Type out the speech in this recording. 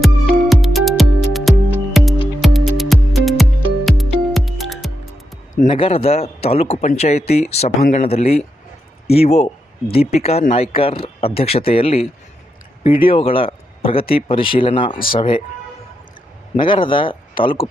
ನಗರದ ತಾಲೂಕು ಪಂಚಾಯಿತಿ ಸಭಾಂಗಣದಲ್ಲಿ ಇಒ ದೀಪಿಕಾ ನಾಯ್ಕರ್ ಅಧ್ಯಕ್ಷತೆಯಲ್ಲಿ ಪಿಡಿಒಗಳ ಪ್ರಗತಿ ಪರಿಶೀಲನಾ ಸಭೆ. ನಗರದ ತಾಲೂಕು.